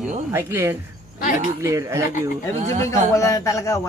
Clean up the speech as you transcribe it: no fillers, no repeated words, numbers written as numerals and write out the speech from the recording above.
Hi, Claire. I love you, Claire. I love you. Ibig sabihin ka, wala na talaga.